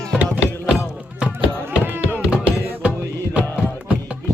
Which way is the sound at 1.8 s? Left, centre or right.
Right.